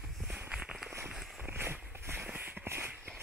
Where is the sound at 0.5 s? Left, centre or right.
Centre.